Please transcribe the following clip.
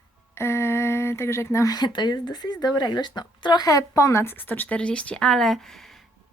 Także jak na mnie to jest dosyć dobra ilość, no trochę ponad 140, ale.